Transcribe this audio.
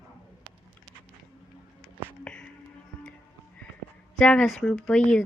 Зараз ми поїздимо.